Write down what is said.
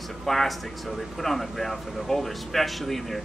Of plastic, so they put on the ground for the holder, especially in their